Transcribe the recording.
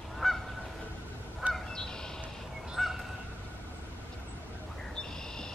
(no speech)